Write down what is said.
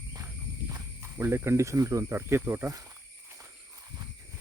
ಒಳ್ಳೆ ಕಂಡೀಷನ್ ಇರುವಂಥ ಅಡಿಕೆ ತೋಟ.